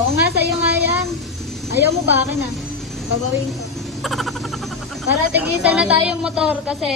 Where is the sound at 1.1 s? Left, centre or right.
Centre.